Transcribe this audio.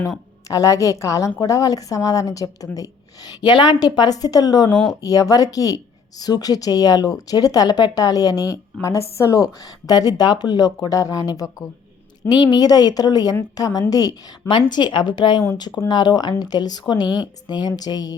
అలాగే కాలం కూడా వాళ్ళకి సమాధానం చెప్తుంది. ఎలాంటి పరిస్థితుల్లోనూ ఎవరికి సూక్ష చేయాలో, చెడు తలపెట్టాలి అని మనస్సులో దరిదాపుల్లో కూడా రానివ్వకు. నీ మీద ఇతరులు ఎంతమంది మంచి అభిప్రాయం ఉంచుకున్నారో అని తెలుసుకొని స్నేహం చేయి.